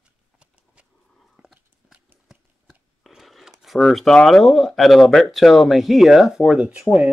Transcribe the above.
First auto, Adalberto Mejia for the Twins.